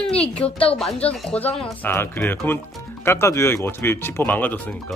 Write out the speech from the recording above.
귀엽다고 만져서 고장났어요. 아, 그래요? 그러면 깎아줘요. 이거 어차피 지퍼 망가졌으니까.